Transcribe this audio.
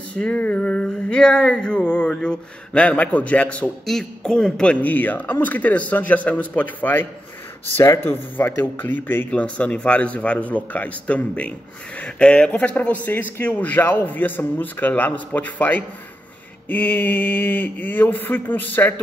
Piscar de olho, né? Michael Jackson e companhia. A música é interessante, já saiu no Spotify, certo? Vai ter o clipe aí lançando em vários e vários locais também. Confesso pra vocês que eu já ouvi essa música lá no Spotify e eu fui com um certo